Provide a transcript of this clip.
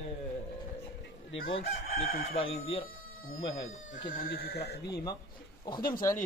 Les box اللي كنت باغي ندير هما هادو، كانت عندي فكرة قديمة وخدمت عليه.